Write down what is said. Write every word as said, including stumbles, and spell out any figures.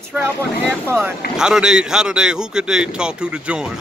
Travel and have fun. How do they, how do they, who could they talk to to join?